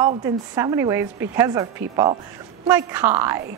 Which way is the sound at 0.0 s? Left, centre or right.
Centre.